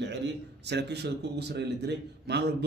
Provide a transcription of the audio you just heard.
La celiyey, saraakiishooda kuwa ugu sarreeya la dilay maalin walba.